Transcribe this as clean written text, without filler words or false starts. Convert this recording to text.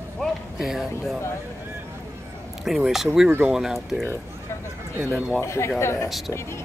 And anyway, so we were going out there, and then Walker got asked to